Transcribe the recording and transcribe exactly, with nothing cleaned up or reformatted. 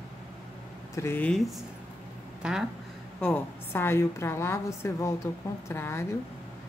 Três, tá? Ó, saiu pra lá, você volta ao contrário.